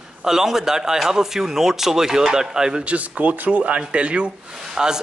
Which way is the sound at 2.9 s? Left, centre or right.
Right.